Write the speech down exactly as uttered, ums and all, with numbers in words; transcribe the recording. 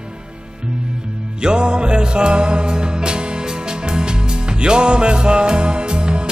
יום אחד, יום אחד.